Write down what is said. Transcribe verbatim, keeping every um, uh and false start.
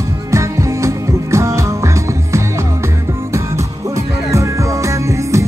Let me buga. Let me see you dey buga. Oh, lo, lo, lo. Let me see.